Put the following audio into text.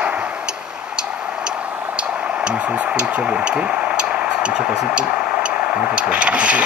No se escucha, ¿por qué? Se escucha pasito. No.